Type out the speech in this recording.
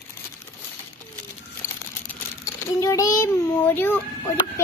ഇതിന്റെ കൂടെ ഒരു